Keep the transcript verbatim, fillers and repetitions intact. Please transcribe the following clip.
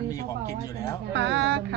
มีของกินอยู่แล้ว ป้า